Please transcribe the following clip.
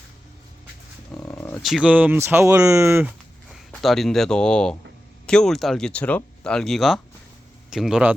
지금 4월 달인데도 겨울 딸기처럼 딸기가 경도라.